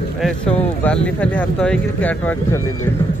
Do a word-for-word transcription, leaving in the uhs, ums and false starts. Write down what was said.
ଏସବୁ ବାଲି ଫାଲି ହାତ ହେଇକିରି କ୍ୟାଟ୍ ୱାକ୍ ଚଲେଇଲେଣି।